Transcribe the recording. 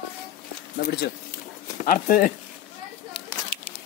എന്നാ പിടിച്ചോ. അടുത്ത്.